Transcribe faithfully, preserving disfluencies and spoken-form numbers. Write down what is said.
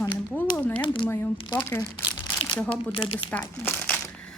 Не було, але я думаю, поки цього буде достатньо.